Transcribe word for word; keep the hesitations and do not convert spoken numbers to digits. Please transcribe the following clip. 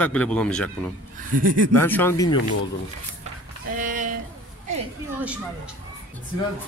Bile bulamayacak bunu. Ben şu an bilmiyorum ne olduğunu. Ee, evet, bir ulaşım aracı. Sinan.